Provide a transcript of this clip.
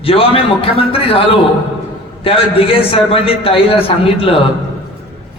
जेव्हा मी मुख्यमंत्री झालो, त्यावेळी दिघे साहेबांनी ताईला सांगितलं.